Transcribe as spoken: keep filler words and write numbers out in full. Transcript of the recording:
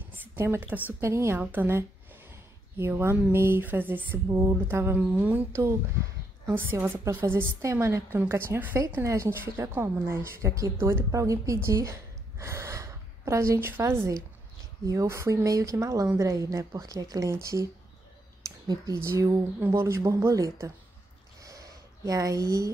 Esse tema que tá super em alta, né? E eu amei fazer esse bolo, tava muito ansiosa pra fazer esse tema, né? Porque eu nunca tinha feito, né? A gente fica como, né? A gente fica aqui doido pra alguém pedir pra gente fazer. E eu fui meio que malandra aí, né? Porque a cliente me pediu um bolo de borboleta. E aí,